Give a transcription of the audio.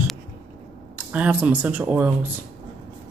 I have some essential oils.